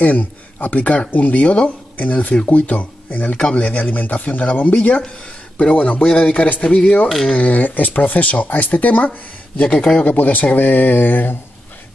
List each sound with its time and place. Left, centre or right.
0.0 s a man's voice: left
9.6 s a man's voice: left